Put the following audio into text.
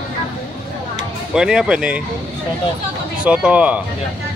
Wah, ini apa nih? Soto. Soto. Ya.